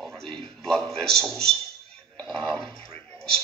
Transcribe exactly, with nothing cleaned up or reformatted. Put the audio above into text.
of the blood vessels, um,